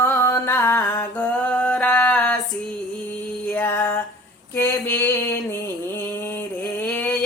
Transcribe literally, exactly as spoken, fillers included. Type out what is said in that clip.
નાગરાસિયા કે બેની રે.